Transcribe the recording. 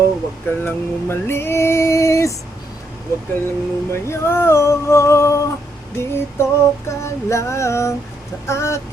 Huwag ka lang umalis, huwag ka lang lumayo. Dito ka lang sa akin.